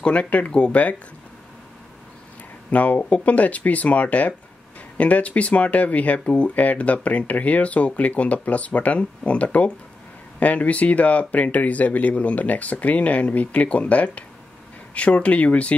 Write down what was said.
Connected, go back. Now open the HP SmartApp. In the HP SmartApp we have to add the printer here, so click on the plus button on the top and we see the printer is available on the next screen and we click on that. Shortly you will see